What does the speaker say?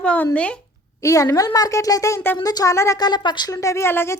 బాగుంది. ఈ అనిమల్ మార్కెట్లో అయితే ఇంతకుముందు చాలా రకాల పక్షులు ఉండేవి. అలాగే.